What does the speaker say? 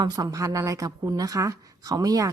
สัมพันธ์อะไรกับคุณนะคะ เขาไม่อยาก